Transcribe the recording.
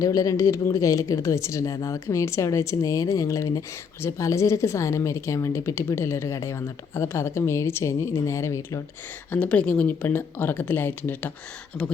ഉള്ള രണ്ട് ചെരുപ്പും കൂടി കയ്യിലൊക്കെ എടുത്ത് വെച്ചിട്ടുണ്ടായിരുന്നു. അതൊക്കെ മേടിച്ച് അവിടെ വെച്ച് നേരെ ഞങ്ങൾ പിന്നെ കുറച്ച് പലചരക്ക് സാധനം മേടിക്കാൻ വേണ്ടി പിട്ടിപ്പീടിയിലൊരു കടയിൽ വന്നിട്ടോ. അതപ്പോൾ അതൊക്കെ മേടിച്ച് കഴിഞ്ഞ് ഇനി നേരെ വീട്ടിലോട്ട് വന്നപ്പോഴേക്കും കുഞ്ഞിപ്പെണ്ണ് ഉറക്കത്തിലായിട്ടുണ്ട് കേട്ടോ. അപ്പോൾ.